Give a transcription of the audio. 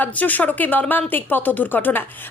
রাজ্য সড়কে মর্মান্তিক পথ দুর্ঘটনা।